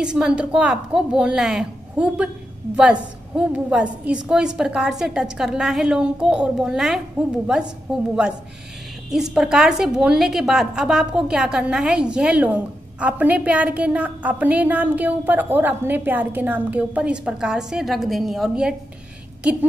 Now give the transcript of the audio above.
इस मंत्र को आपको बोलना है हुब वस हुब वस। इसको इस प्रकार से टच करना है लौंग को और बोलना है हुब वस हुब वस। इस प्रकार से बोलने के बाद अब आपको क्या करना है, यह लौंग अपने प्यार के नाम, अपने नाम के ऊपर और अपने प्यार के नाम के ऊपर इस प्रकार से रख देनी है। और यह कितने